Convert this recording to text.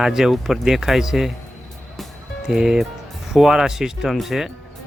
આ જે ઉપર દેખાય છે તે ફુવારા સિસ્ટમ છે.